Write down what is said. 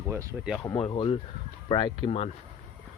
গৈ আছোঁ। এতিয়া সময় হ'ল প্ৰায় কিমান?